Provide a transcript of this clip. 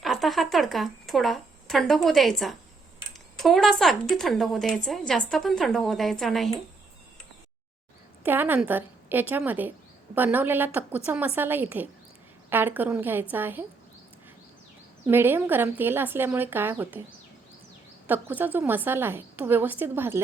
आता हा तडका थोडा थंड होऊ द्यायचा, थोडासा अगदी थंड होऊ द्यायचा आहे, जास्त पण थंड होऊ द्यायचा नाही. त्यानंतर याच्यामध्ये बनवलेला तक्कूचा मसाला इथे ॲड करून घ्यायचा आहे. मिडियम गरम तेल असल्यामुळे काय होते, तक्कूचा जो मसाला आहे तो व्यवस्थित भाजला.